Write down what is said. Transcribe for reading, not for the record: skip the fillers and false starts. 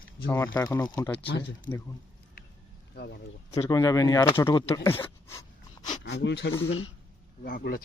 আমারটা এখনো খোঁটাচ্ছে, দেখুন। সেরকম যাবে নি, আরো ছোট করতে। আঙুল ছাড়ু কেন? আঙুল।